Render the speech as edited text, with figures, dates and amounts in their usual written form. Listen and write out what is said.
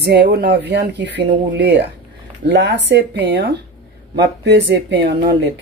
Yo nan vyann ki fin woule a. La a se pen an, m ap peze pen an nan lèt.